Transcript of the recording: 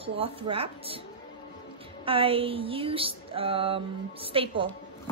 Cloth wrapped. I used staple.